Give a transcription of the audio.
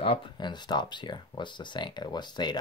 Up and stops here. What's the same? What's theta?